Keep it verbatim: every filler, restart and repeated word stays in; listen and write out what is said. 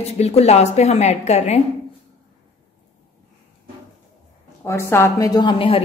बिल्कुल लास्ट पे हम ऐड कर रहे हैं। और साथ में जो हमने हरी।